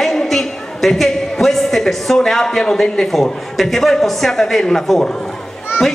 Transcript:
Perché queste persone abbiano delle forme, perché voi possiate avere una forma.